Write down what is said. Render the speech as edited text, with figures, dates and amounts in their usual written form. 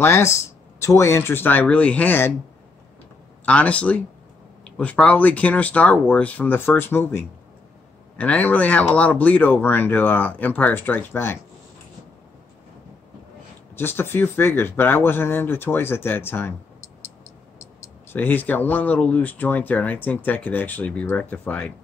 Last toy interest I really had, honestly, was probably Kenner Star Wars from the first movie. And I didn't really have a lot of bleed over into Empire Strikes Back. Just a few figures, but I wasn't into toys at that time. So he's got one little loose joint there, and I think that could actually be rectified.